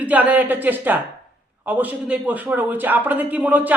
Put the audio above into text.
আদায়ের একটা চেষ্টা। অবশ্যই কিন্তু এই প্রশ্নটা রয়েছে। আপনাদের কি মনে হচ্ছে?